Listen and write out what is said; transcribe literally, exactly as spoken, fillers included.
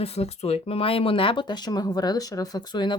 Рефлексують. Ми маємо небо, те, що ми говорили, що рефлексує на.